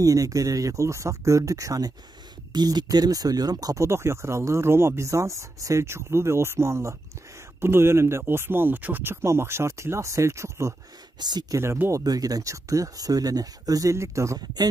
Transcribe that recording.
Yine görecek olursak gördük, hani bildiklerimi söylüyorum. Kapadokya Krallığı, Roma, Bizans, Selçuklu ve Osmanlı. Bu dönemde Osmanlı çok çıkmamak şartıyla Selçuklu sikkeleri bu bölgeden çıktığı söylenir. Özellikle en